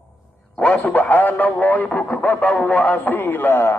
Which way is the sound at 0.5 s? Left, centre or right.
Centre.